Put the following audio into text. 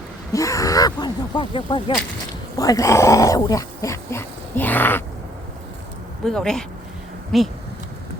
เนี่ย พอแล้ว พอแล้ว พอแล้ว พอแล้ว เนี่ย เนี่ย เนี่ย เนี่ย เบิ่งเอาเด้ นี่